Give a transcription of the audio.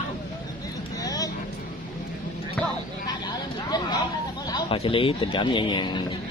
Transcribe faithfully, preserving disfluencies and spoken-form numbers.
Pha xử lý tình cảm nhẹ nhàng.